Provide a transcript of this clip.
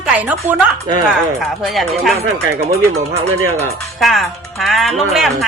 ไกลเนาะปู่เนาะ ค่ะ ค่ะ เพื่อญาติธรรม มาทางไกลก็บ่มีหม่องพักนะเดียวก็ ค่ะ หาโรงแรม ห